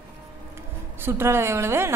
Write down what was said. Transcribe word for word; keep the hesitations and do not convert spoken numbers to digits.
சுற்றளவு எவ்வளவு?